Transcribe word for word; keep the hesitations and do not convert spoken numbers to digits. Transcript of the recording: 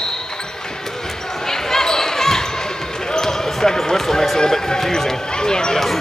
The second whistle makes it a little bit confusing. Yeah.